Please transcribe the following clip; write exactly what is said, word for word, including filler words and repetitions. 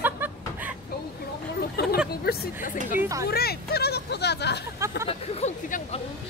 겨우 그런 걸로 뽕을 뽑을 수 있다 생각. 물을 틀어놓고 자자. 그건 그냥 낭비.